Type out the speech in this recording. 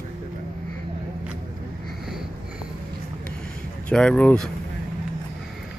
Gyros.